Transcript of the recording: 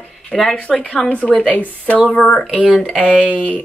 It actually comes with a silver and a